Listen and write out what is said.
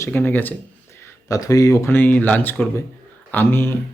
সেখানে গেছে, তাথই ওখানেই লাঞ্চ করবে। আমি।